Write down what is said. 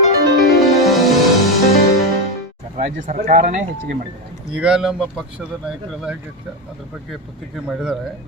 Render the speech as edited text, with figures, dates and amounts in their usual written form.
ರಾಜ್ಯ ಸರ್ಕಾರನೇ ಹೆಚ್ಚಿಗೆ ಮಾಡಿದೆ. ಈಗ ನಮ್ಮ ಪಕ್ಷದ ನಾಯಕರೆಲ್ಲ ಹೇಗೆ ಅದ್ರ ಬಗ್ಗೆ ಪ್ರತಿಕ್ರಿಯೆ ಮಾಡಿದ್ದಾರೆ.